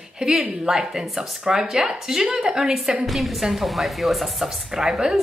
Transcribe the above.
Have you liked and subscribed yet? Did you know that only 17% of my viewers are subscribers?